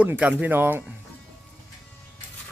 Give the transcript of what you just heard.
นกันพี่น้อง